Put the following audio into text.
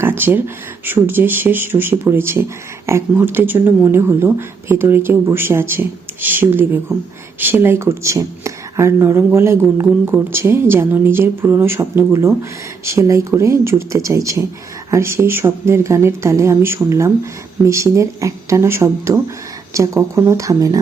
কাচের সূর্যের শেষ রশ্মি পড়েছে। এক মুহূর্তের জন্য মনে হলো ভেতরে কেউ বসে আছে। শিউলি বেগম সেলাই করছে আর নরম গলায় গুনগুন করছে, যেন নিজের পুরনো স্বপ্নগুলো সেলাই করে জুড়তে চাইছে। আর সেই স্বপ্নের গানের তালে আমি শুনলাম মেশিনের একটানা শব্দ, যা কখনো থামে না।